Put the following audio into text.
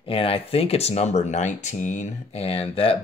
And I think it's number 19, and that